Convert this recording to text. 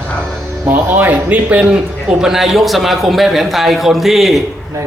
หมออ้อย นี่เป็นอุปนายกสมาคมแพทย์แผนไทยคนที่